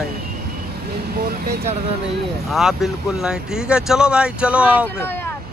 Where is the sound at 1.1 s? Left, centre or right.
Right.